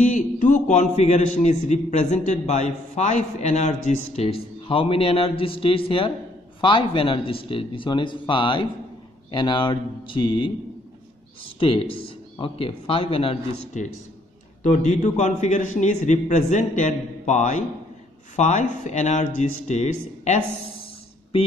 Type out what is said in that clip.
D2 configuration is represented by 5 energy states. How many energy states here? 5 energy states. This one is 5 energy states. Okay, 5 energy states. So D2 configuration is represented by 5 energy states. Sp.